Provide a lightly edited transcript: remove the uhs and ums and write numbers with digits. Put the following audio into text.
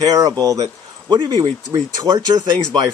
Terrible that, what do you mean we torture things by